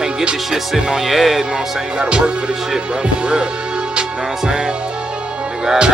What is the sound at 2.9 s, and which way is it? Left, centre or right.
Speech, right.